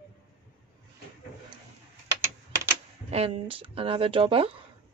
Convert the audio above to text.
And another dauber.